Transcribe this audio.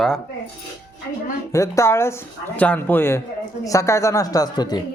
एक तर आळस, छान पोहे, सकाळचा नाश्ता असतो ते.